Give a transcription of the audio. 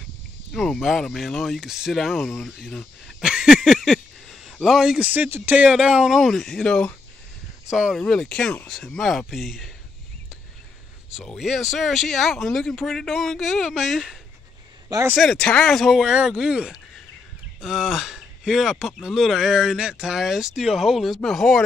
It don't matter, man. Long as you can sit down on it, you know. Long as you can sit your tail down on it, you know. That's all that really counts, in my opinion. So, yeah, sir, she out and looking pretty darn good, man. Like I said, the tires hold air good. Here I pumped a little air in that tire. It's still holding. It's been hard.